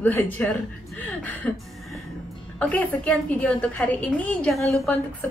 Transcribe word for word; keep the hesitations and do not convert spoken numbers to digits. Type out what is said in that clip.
Belajar. Oke, sekian video untuk hari ini. Jangan lupa untuk